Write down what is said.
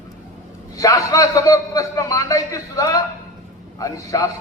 शासनासमोर प्रश्न मांडायची सुद्धा आणि शासन.